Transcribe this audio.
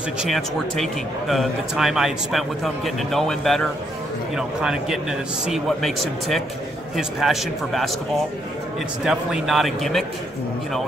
A chance worth taking. The time I had spent with him, getting to know him better, you know, kind of getting to see what makes him tick, his passion for basketball. It's definitely not a gimmick. You know,